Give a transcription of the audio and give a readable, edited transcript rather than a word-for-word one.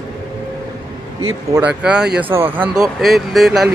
Y por acá ya está bajando el de la